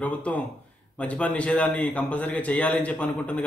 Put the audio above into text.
ప్రభుత్వం మద్యపాన నిషేధాన్ని కంపల్సరీగా చేయాలి అని చెప్పి అనుకుంటుంది.